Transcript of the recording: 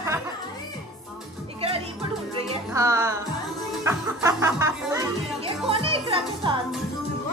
इकरा रीम को ढूंढ रही है। हाँ। ये कौन है इकरा के साथ?